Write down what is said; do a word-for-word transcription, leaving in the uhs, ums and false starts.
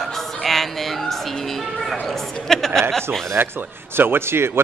And then see parties. Excellent, excellent. So what's your what?